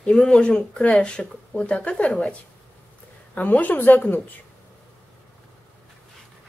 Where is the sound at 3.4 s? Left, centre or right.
Left.